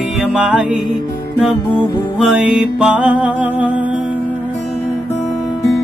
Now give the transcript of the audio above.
Amay nabubuhay pa.